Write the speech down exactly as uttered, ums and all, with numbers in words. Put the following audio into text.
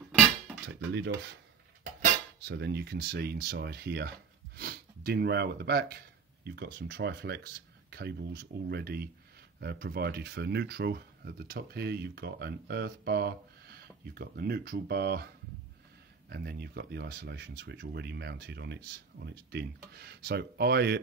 Take the lid off, so then you can see inside here, D I N rail at the back. You've got some Triflex cables already uh, provided for neutral. At the top here, you've got an earth bar, you've got the neutral bar, and then you've got the isolation switch already mounted on its on its D I N. So I